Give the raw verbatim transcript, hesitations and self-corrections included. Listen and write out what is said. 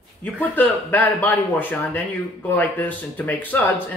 You put the body wash on, then you go like this and to make suds, and